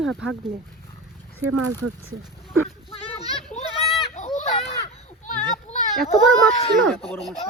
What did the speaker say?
ভাগ্নে, সে মাছ ধরছে। এত বড় মাছ ছিল? এত বড় মাছ।